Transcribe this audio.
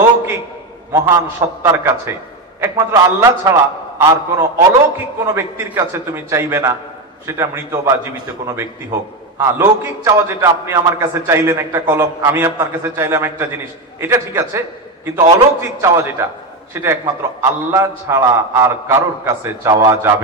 অলৌকিক মহান সত্তার কাছে, একমাত্র আল্লাহ ছাড়া আর কোন অলৌকিক কোন ব্যক্তির কাছে তুমি চাইবে না, সেটা মৃত বা জীবিত কোনো ব্যক্তি হোক। হ্যাঁ, লৌকিক চাওয়া যেটা আপনি আমার কাছে চাইলেন একটা কলম, আমি আপনার কাছে চাইলাম একটা জিনিস, এটা ঠিক আছে, কিন্তু অলৌকিক চাওয়া যেটা, সেটা একমাত্র আল্লাহ ছাড়া আর কারোর কাছে চাওয়া যাবে।